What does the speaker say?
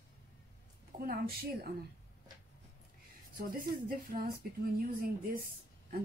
بكون عم شيل أنا. So this is the difference between using this.